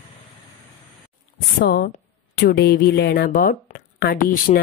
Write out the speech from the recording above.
So today we learn about addition.